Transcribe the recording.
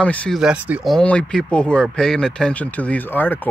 Promise you that's the only people who are paying attention to these articles.